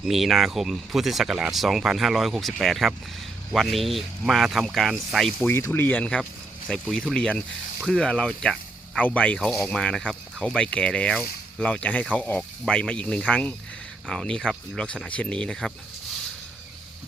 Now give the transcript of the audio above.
มีนาคมพุทธศักราช 2568 ครับ วันนี้มาทำการใส่ปุ๋ยทุเรียนครับ ใส่ปุ๋ยทุเรียนเพื่อเราจะเอาใบเขาออกมานะครับ เขาใบแก่แล้ว เราจะให้เขาออกใบมาอีกหนึ่งครั้ง เอานี่ครับลักษณะเช่นนี้นะครับ